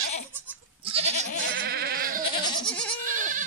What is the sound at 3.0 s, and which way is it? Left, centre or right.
Goat, right.